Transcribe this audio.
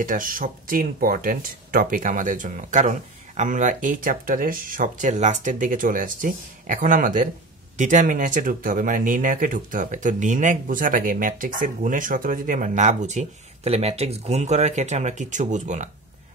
এটা সবচেয়ে important topic আমাদের জন্য, কারণ আমরা এই চ্যাপ্টারের সবচেয়ে লাস্টের দিকে চলে আসছি। এখন আমাদের ডিটারমিনেন্টে ঢুকতে হবে, মানে নির্ণায়কে ঢুকতে হবে। তো নির্ণায়ক বোঝার আগে ম্যাট্রিক্সের গুণের শর্তটা যদি আমরা না বুঝি, তাহলে ম্যাট্রিক্স গুণ করার ক্ষেত্রে আমরা কিচ্ছু বুঝবো না।